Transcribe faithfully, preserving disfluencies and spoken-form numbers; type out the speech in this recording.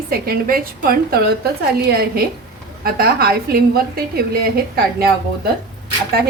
Second batch पण तळतच आली आहे. आता हाय फ्लेमवर ते ठेवले आहेत काढण्या अगोदर. आता हे.